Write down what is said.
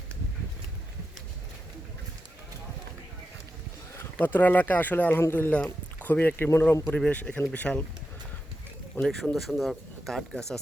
অত্র এলাকা আসলে আলহামদুলিল্লাহ খুবই একটি মনোরম পরিবেশ। এখানে বিশাল অনেক সুন্দর সুন্দর কাঠ গাছ আছে।